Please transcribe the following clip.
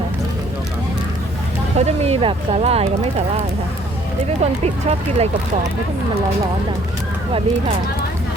เขาจะมีแบบสาหร่ายกับไม่สาหร่ายค่ะ นี่เป็นคนติดชอบกินอะไรกรอบๆไม่ทำไมมันร้อนๆจังสวัสดีค่ะ